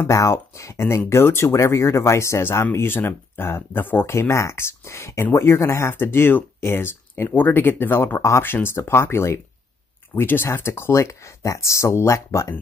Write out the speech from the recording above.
About, and then go to whatever your device says. I'm using the 4K Max. And what you're going to have to do is, in order to get developer options to populate, we just have to click that select button.